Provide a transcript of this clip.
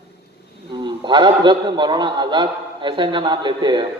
भारत रत्न मौलाना आज़ाद ऐसा इनका नाम लेते हैं।